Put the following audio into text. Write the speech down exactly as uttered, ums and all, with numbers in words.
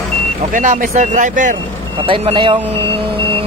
Okay na, Mister Driver. Patayin mo na yung